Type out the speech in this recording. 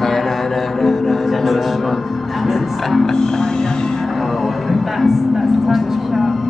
Oh, okay. That's the title shot.